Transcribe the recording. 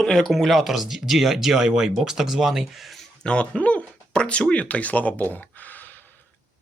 Акумулятор з DIY бокс так званий. От, ну, працює, та й слава Богу.